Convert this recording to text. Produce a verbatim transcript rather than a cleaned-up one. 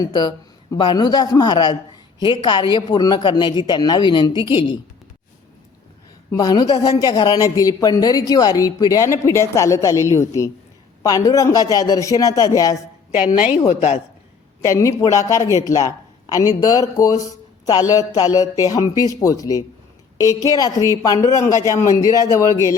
संत भानुदास महाराज हे कार्य पूर्ण करण्याची त्यांना विनंती केली. भानुदासांच्या घराण्यातील पंढरीची वारी पिढ्यानपिढ्या चालत आलेली होती. पांडुरंगाच्या दर्शनाचा ध्यास त्यांनाही होताच. त्यांनी पुढाकार घेतला आणि दर कोस चालत चालत ते हम्पीस पोचले. एके रात्री पांडुरंगाच्या मंदिराजवळ गेल्या.